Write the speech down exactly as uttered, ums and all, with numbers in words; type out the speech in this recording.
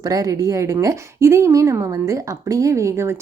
சூப்பராக ரெடி ஆகிடுங்க. இதையுமே நம்ம வந்து அப்படியே வேக வச்சு.